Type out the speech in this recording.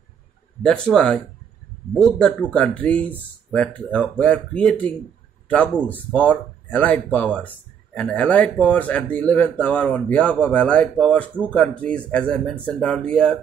That's why both the two countries were creating troubles for Allied powers. And Allied powers at the 11th hour, on behalf of Allied powers, two countries, as I mentioned earlier,